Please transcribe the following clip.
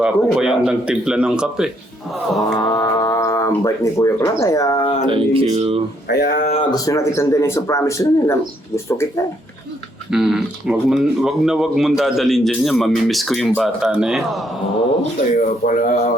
Ako pa yung nagtimpla ng kape. Ah, ang bait ni Kuya Clark, kaya Thank you. Kaya gusto na kitang dalhin sa promise land. Gusto kita. Wag na wag mong dadalhin dyan yan. Mamimiss ko yung bata na eh. Oo, kaya pala.